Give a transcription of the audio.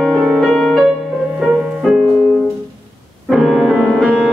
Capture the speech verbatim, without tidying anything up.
(no speech)